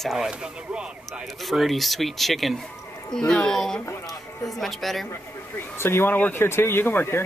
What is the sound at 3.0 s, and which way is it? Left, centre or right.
Speech, centre.